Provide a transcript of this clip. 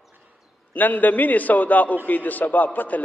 نن د مینې سودا وکړي، د سبا پته.